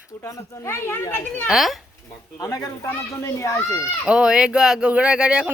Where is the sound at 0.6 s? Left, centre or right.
Left.